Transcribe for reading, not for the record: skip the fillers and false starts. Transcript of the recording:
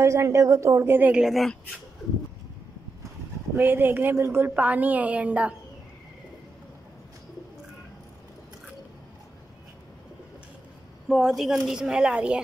इस अंडे को तोड़ के देख लेते हैं। ये देख लें, बिल्कुल पानी है ये अंडा, बहुत ही गंदी स्मेल आ रही है।